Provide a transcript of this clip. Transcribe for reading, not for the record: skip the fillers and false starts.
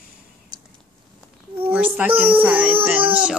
We're stuck inside, then she'll.